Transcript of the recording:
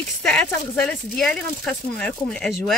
ديك الساعات الغزالات ديالي غنتقاسم معكم الأجواء.